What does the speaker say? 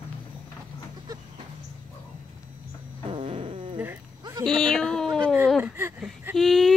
Iu. Iu.